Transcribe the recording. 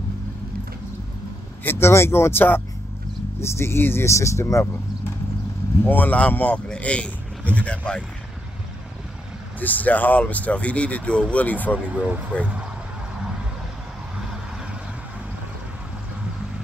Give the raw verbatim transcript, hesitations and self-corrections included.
Hit the link on top. This is the easiest system ever. Online marketing. Hey, look at that bike. This is that Harlem stuff. He need to do a wheelie for me real quick.